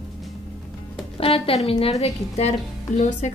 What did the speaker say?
Para terminar de quitar los